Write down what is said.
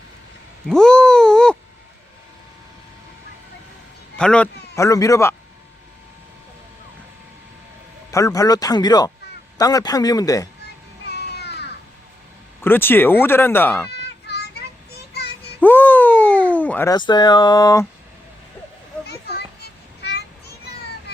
우! 발로 밀어봐. 발로 탁 밀어. 땅을 팍 밀면 돼. 그렇지. 오, 잘한다. 우! 알았어요.